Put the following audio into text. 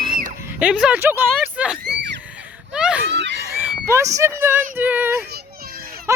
Emsal çok ağırsın. Başım döndü.